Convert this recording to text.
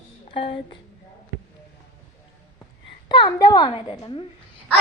Evet. Tamam, devam edelim.